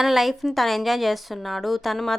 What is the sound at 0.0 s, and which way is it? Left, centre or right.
A woman's voice, centre.